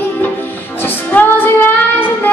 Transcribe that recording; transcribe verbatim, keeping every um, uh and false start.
Just close your eyes and